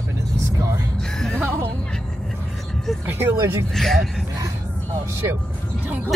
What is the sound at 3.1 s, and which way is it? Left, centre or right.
Speech, right.